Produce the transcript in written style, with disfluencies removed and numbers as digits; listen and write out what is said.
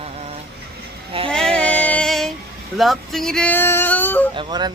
Hey! Love to you! Ay,